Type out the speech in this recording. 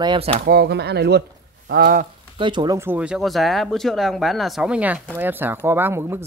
Nay em xả kho cái mã này luôn. Cây chổi lông sùi sẽ có giá bữa trước đang bán là 60.000, hôm nay em xả kho bác một cái mức.